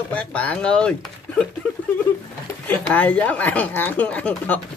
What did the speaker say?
Các bạn ơi. Ai dám ăn ăn ăn.